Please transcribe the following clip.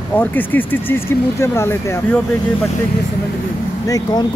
और किस किस किस चीज़ की मूर्तियाँ बना लेते हैं आप? पीओपी की, मट्टी की, सीमेंट की। नहीं, कौन।